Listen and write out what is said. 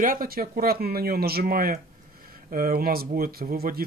Прятать и аккуратно на нее нажимая, у нас будет выводиться.